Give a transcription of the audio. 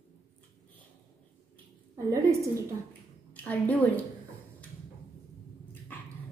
നല്ല ടേസ്റ്റ് ഉണ്ട് കേട്ടോ, അടിപൊളി.